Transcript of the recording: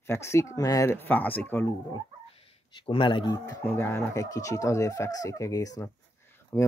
Fekszik, mert fázik alulról. És akkor melegít magának egy kicsit, azért fekszik egész nap. Ami